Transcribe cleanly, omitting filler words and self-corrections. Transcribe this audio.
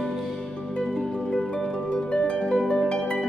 (no speech)